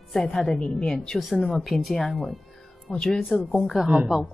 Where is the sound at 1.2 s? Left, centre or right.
Centre.